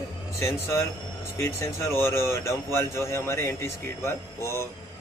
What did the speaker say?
Sensor, speed sensor और dump वाल जो है हमारे एंटी स्किड वाल, वो।